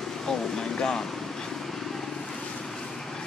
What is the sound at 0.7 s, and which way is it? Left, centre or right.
Speech, centre.